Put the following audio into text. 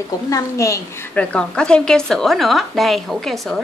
Cũng 5.000. Rồi còn có thêm keo sữa nữa. Đây, hũ keo sữa.